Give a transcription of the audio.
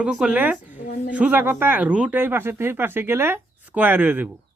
বর্গ করলে সোজা কথা, রুট এই পাশে থেকে এই পাশে গেলে স্কোয়ার হয়ে যাব।